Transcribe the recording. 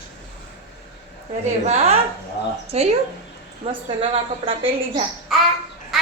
અરે વાહ, જોયું, મસ્ત નવા કપડાં પહેરી લીધા.